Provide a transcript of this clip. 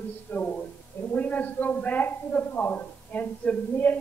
Restored. And we must go back to the potter and submit.